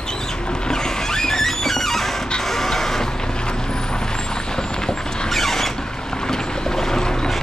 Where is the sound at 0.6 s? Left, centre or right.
Left.